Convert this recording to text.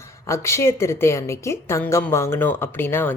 அக்ஷய திருதியை அன்னைக்கு தங்கம் வாங்கணும் அப்படின்னா.